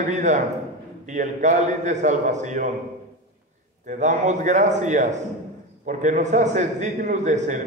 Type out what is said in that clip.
Vida y el cáliz de salvación. Te damos gracias porque nos haces dignos de servir.